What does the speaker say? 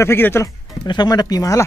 ଫେକି ଦିଅ, ଚલો। ଏଟା ଫେକମା, ଏଟା ପିମା, ହେଲା।